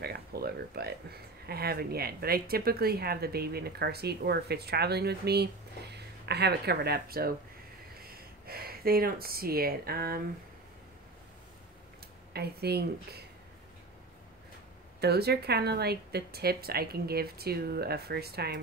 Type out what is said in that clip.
I got pulled over, but I haven't yet. But I typically have the baby in a car seat, or if it's traveling with me, I have it covered up so they don't see it. I think those are kind of like the tips I can give to a first-time.